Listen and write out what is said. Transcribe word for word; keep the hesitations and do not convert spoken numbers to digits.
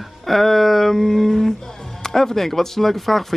Um, even denken, wat is een leuke vraag voor